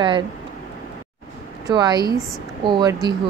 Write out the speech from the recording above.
Thread twice over the hook.